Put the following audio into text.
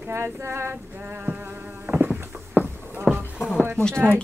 Kezedbe, akkor Most fel.